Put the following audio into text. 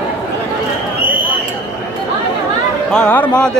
Har Har Mahadev.